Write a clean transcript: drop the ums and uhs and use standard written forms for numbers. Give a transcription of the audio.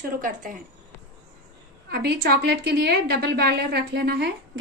शुरू करते हैं। अभी चॉकलेट के लिए डबल बॉयलर रख लेना है।